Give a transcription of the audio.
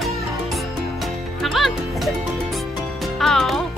Come on. Oh.